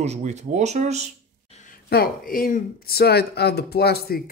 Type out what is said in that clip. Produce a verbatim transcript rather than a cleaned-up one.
With washers. Now inside are the plastic.